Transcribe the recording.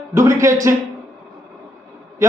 Duplicate.